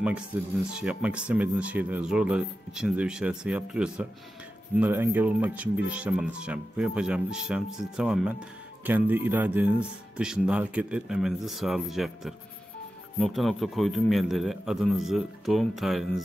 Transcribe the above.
Yapmak istediğiniz şey, yapmak istemediğiniz şeyleri zorla içinizde bir şeyler size yaptırıyorsa bunlara engel olmak için bir işlem anlatacağım. Bu yapacağımız işlem sizi tamamen kendi iradeniz dışında hareket etmemenizi sağlayacaktır. Nokta nokta koyduğum yerlere adınızı, doğum tarihinizi,